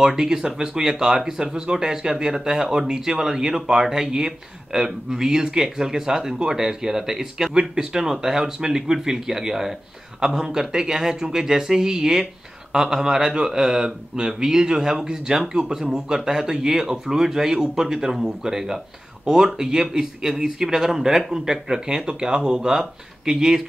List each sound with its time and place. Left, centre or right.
0.0 s speech: centre